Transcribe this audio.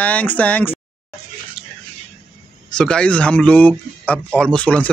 Thanks thanks. So guys, हम लोग अब ऑलमोस्ट सोलन से।